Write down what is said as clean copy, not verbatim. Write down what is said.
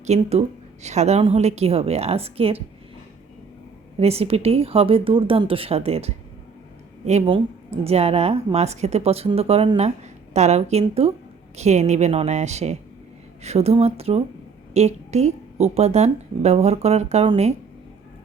কিন্তু সাধারণ হলে কি হবে, আজকের রেসিপিটি হবে দুর্দান্ত স্বাদের এবং যারা মাছ খেতে পছন্দ করেন না তারাও কিন্তু খেয়ে নেবেন অনায়াসে। শুধুমাত্র একটি উপাদান ব্যবহার করার কারণে।